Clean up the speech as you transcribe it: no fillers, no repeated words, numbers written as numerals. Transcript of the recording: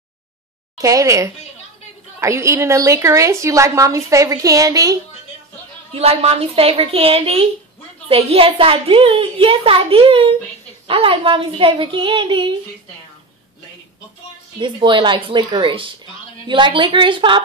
Kaden, are you eating a licorice? You like mommy's favorite candy? You like mommy's favorite candy? Say, yes, I do. Yes, I do. I like mommy's favorite candy. This boy likes licorice. You like licorice, Papa?